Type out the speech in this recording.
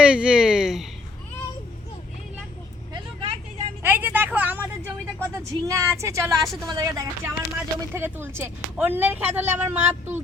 এই যে। এই যে দেখো আমাদের জমিতে কত ঝিঙা আছে, চলো আসো তোমাদেরকে দেখাচ্ছি। আমার মা জমি থেকে তুলছে, অন্যের খেত হলে আমার মা।